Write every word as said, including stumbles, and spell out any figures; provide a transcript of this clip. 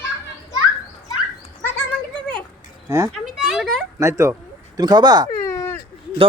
হ্যাঁ, নাই তো, তুমি খাবা? দাও।